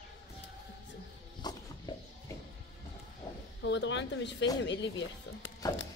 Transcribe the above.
هو طبعا انت مش فاهم إيه اللي بيحصل.